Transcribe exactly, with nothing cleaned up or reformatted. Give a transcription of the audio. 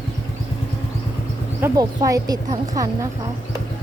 ระบบไฟติดทั้งคันนะคะ